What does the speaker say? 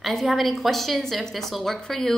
And if you have any questions or if this will work for you,